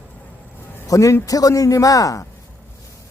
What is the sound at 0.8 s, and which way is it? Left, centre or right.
Speech, left.